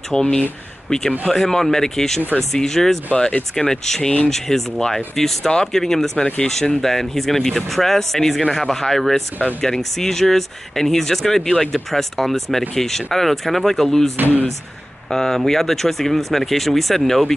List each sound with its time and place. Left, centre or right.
0.1 s speech: centre
14.1 s speech: right
15.0 s speech: centre